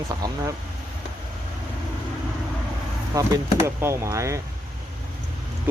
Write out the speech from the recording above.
3นะครับ ถ้าเป็นเทียบเป้าหมาย